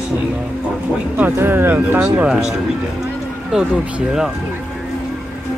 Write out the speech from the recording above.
哦，对对对，翻过来了，露肚皮了。